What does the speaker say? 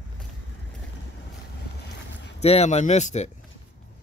Damn, I missed it.